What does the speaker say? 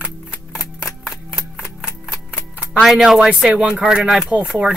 I know I say one card and I pull four.